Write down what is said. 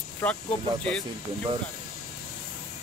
Truck को purchase क्यों कर रहे हैं।